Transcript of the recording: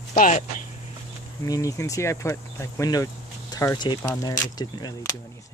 But, I mean, you can see I put like window tar tape on there. It didn't really do anything.